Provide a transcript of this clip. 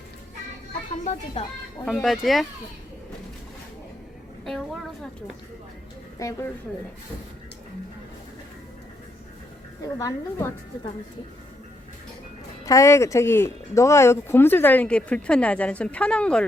아, 반바지다. 반바지야? 나 이걸로 사줘. 나 이걸로 살래. 이거 맞는 거 같은데, 나한테. 다해 저기 너가 여기 곰술 달린 게 불편하잖아. 좀 편한 걸로.